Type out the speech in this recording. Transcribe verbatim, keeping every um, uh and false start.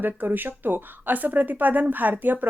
मदत करू शकतो, असं प्रतिपादन भारतीय.